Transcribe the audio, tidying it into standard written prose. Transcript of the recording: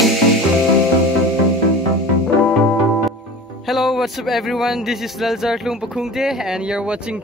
Hello, what's up everyone? This is Lalzartluong Pakhungte and you're watching